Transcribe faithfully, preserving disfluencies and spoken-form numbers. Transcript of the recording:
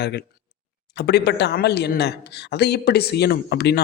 அப்படிப்பட்ட அமல் என்ன, அதை எப்படி செய்யணும் அப்படின்னா.